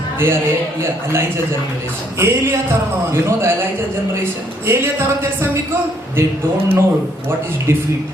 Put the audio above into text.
They are, yeah, Elijah generation. ఏలియా తరం వారు. You know the Elijah generation? ఏలియా తరం తెలుసా మీకు? They don't know what is defeat.